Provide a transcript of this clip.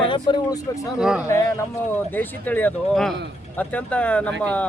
ಬರೀ ಉಳಿಸ್ಬೇಕು ಸರ್ ಹೋರಿನೇ. ನಮ್ಮ ದೇಶಿ ತಳಿ ಅದು ಅತ್ಯಂತ ನಮ್ಮ.